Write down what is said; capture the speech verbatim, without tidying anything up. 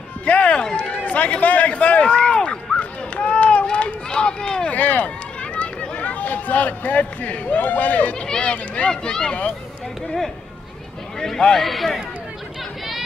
Cam! Second base. Second base. No! No, why are you stopping? Cam, try to catch it. Don't let it hit the ground and then pick it up. Okay, good hit. All right.